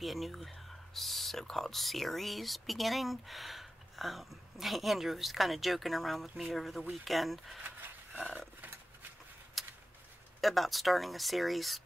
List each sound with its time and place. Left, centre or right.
0.0 s speech: centre
7.6 s wild animals: right
9.6 s a sound: centre
10.4 s speech: centre